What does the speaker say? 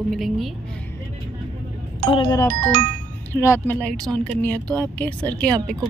मिलेंगी। और अगर आपको रात में लाइट्स ऑन करनी है तो आपके सर के यहाँ पे।